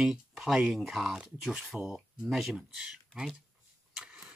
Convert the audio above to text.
Playing card just for measurements, right?